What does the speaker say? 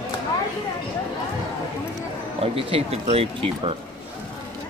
Why'd you take the Gravekeeper?